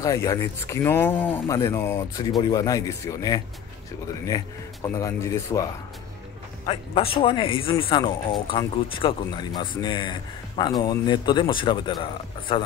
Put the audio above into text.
か屋根付きのまでの釣り堀はないですよね。ということでね、こんな感じですわ。はい、場所はね、泉佐野関空近くになりますね。まあ、ネットでも調べたらサザ